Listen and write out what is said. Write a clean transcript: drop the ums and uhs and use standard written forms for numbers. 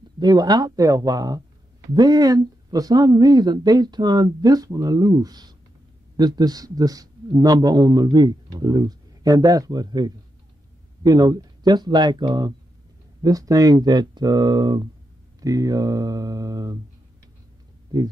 They were out there a while. Then, for some reason, they turned this one loose. This number on Marie loose. And that's what hurt us. You know, just like this thing that these